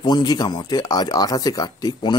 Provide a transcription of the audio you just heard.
পঞ্জিকা মতে আজ 28শে কার্তিক।